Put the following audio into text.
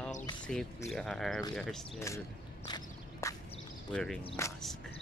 How safe we are still wearing mask.